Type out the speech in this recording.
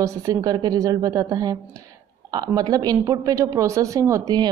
Processing करके result बताता है। मतलब इनपुट पे जो प्रोसेसिंग होती है।